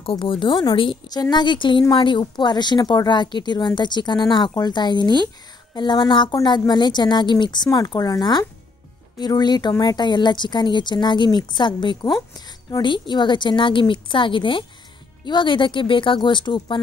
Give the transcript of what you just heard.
ಹಾಕೋಬೋದು. ನೋಡಿ, ಚೆನ್ನಾಗಿ ಕ್ಲೀನ್ ಮಾಡಿ ಉಪ್ಪು ಅರಶಿನ ಪೌಡ್ರ್ ಹಾಕಿಟ್ಟಿರುವಂಥ ಚಿಕನನ್ನು ಹಾಕ್ಕೊಳ್ತಾ ಇದ್ದೀನಿ. ಎಲ್ಲವನ್ನು ಹಾಕ್ಕೊಂಡಾದ್ಮೇಲೆ ಚೆನ್ನಾಗಿ ಮಿಕ್ಸ್ ಮಾಡ್ಕೊಳ್ಳೋಣ. ಈರುಳ್ಳಿ, ಟೊಮೆಟೊ ಎಲ್ಲ ಚಿಕನಿಗೆ ಚೆನ್ನಾಗಿ ಮಿಕ್ಸ್ ಆಗಬೇಕು. ನೋಡಿ, ಇವಾಗ ಚೆನ್ನಾಗಿ ಮಿಕ್ಸ್ ಆಗಿದೆ. ಇವಾಗ ಇದಕ್ಕೆ ಬೇಕಾಗುವಷ್ಟು ಉಪ್ಪನ್ನು